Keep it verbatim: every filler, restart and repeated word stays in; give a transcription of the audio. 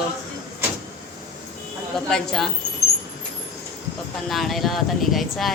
पप्पांच्या पप्पांना आणायला आता निघायचं आहे.